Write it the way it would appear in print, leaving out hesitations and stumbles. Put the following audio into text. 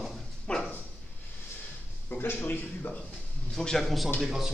Voilà. Donc là, je peux réécrire U bar. Une fois que j'ai la constante d'intégration.